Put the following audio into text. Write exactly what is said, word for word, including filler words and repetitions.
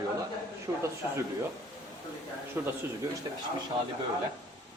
Şurada süzülüyor. Şurada süzülüyor. İşte pişmiş hali böyle.